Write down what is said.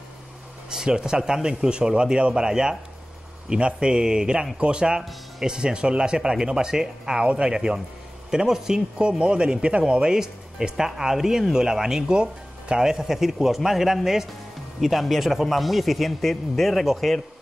Se lo está saltando, incluso lo ha tirado para allá y no hace gran cosa ese sensor láser para que no pase a otra habitación. Tenemos 5 modos de limpieza, como veis, está abriendo el abanico, cada vez hace círculos más grandes y también es una forma muy eficiente de recoger.